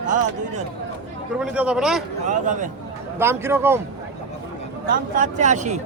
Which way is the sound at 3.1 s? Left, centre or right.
Centre.